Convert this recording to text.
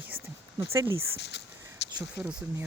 Їздимо. Ну, це ліс, щоб ви розуміли.